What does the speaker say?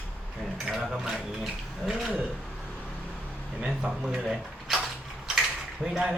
แล้วเราก็มาอย่างนี้เออ เห็นไหมสองมือเลย เฮ้ยได้